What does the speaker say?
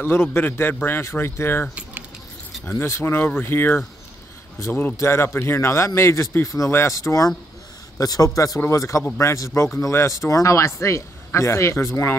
A little bit of dead branch right there. And this one over here, there's a little dead up in here. Now that may just be from the last storm. Let's hope that's what it was. A couple branches broke in the last storm. Oh, I see it. I see it. There's one on.